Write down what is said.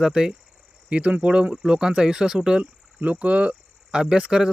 जातं आहे. इथून पुढं लोकांचा विश्वास उठल, लोक अभ्यास करायचं.